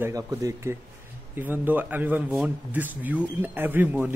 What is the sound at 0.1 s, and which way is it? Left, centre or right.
Speech, right.